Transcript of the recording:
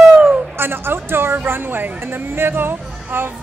An outdoor runway in the middle of